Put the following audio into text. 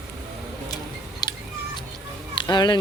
അവൾ.